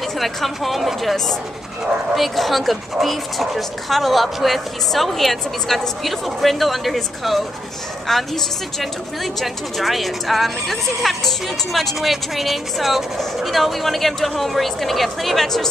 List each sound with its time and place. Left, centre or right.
0.2 s speech: centre
2.1 s speech: centre